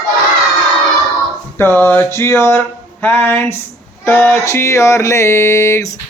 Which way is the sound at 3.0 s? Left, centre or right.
Left.